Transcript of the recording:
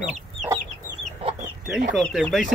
There you go. Everybody's.